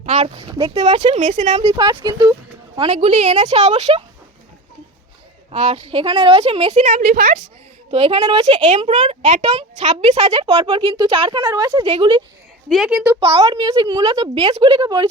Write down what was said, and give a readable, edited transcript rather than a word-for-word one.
আর দেখতে পাচ্ছেন machine amplifiers কিন্তু অনেকগুলি এনেছে অবশ্য। আর এখানে রয়েছে মেশিন অ্যাম্পলিফায়ার্স। তো এখানে রয়েছে এমপ্রোর অ্যাটম 26,000, পরপর কিন্তু চারখানা রয়েছে, যেগুলি দিয়ে কিন্তু পাওয়ার মিউজিক মূলত বেসগুলিকে।